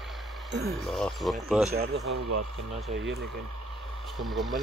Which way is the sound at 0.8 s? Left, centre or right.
Centre.